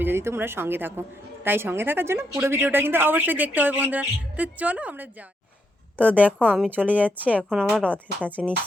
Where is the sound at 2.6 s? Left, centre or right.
Right.